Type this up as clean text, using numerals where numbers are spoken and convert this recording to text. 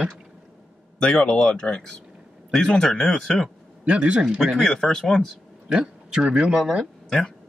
They got a lot of drinks. These ones are new too. Yeah, these are We could be the first ones. Yeah, to review them online? Yeah.